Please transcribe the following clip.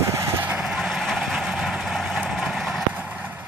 (no speech)